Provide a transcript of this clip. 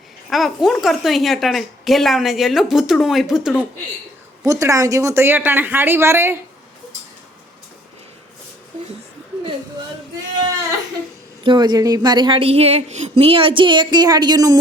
આવા કોણ કરતો અહીંયા અટાણે ઘેલાવને જે ભૂતળું હોય, ભૂતળું ભૂતળા જેવું તો એ અટાણે હાડી વારે. જો જેણી મારી હાડી હે, મેં હજી એક હાડીઓનું.